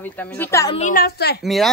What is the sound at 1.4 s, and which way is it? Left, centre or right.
Speech, centre.